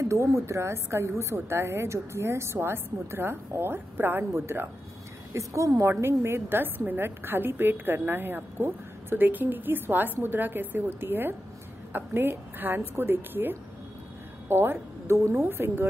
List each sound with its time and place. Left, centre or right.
0.1 s a woman's voice: right
5.3 s a woman's voice: right